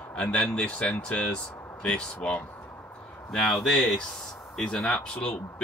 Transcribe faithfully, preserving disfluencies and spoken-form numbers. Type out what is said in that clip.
And then they've sent us this one. Now this is an absolute